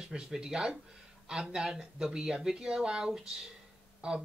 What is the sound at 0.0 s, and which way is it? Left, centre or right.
Speech, centre.